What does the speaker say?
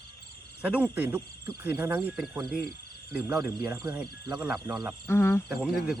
สะดุ้งตื่นทุกทุกคืนทั้งๆที่เป็นคนที่ดื่มเหล้าดื่มเบียร์แล้วเพื่อให้แล้วก็หลับนอนหลับ อือฮึ แต่ผมดึก